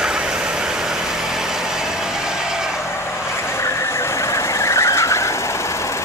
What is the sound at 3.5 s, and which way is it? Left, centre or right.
Vehicle, left.